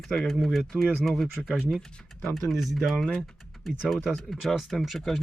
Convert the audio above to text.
Tak jak mówię, tu jest nowy przekaźnik, tamten jest idealny i cały czas ten przekaźnik.